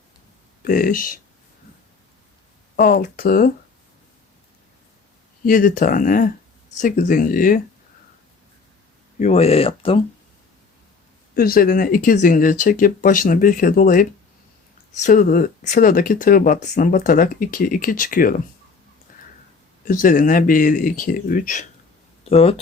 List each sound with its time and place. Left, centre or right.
0.6 s speech: left
2.7 s speech: left
5.5 s speech: left
9.1 s speech: left
11.3 s speech: left
19.1 s a sound: left
19.8 s speech: left